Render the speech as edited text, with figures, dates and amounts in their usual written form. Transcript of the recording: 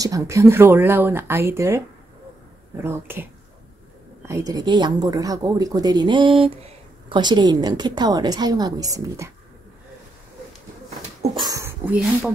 방편으로 올라온 아이들 이렇게 아이들에게 양보를 하고 우리 고대리는 거실에 있는 캣타워를 사용하고 있습니다. 오구, 위에 한번.